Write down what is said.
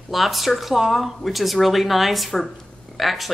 Lobster claw, which is really nice for actually